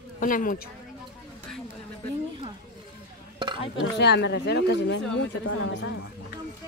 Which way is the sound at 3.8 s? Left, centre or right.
Left.